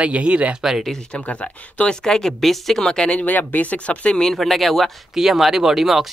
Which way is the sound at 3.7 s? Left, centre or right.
Left.